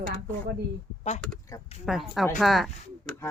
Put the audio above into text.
สามตัวก็ดี ไป เอาผ้า ดูผ้า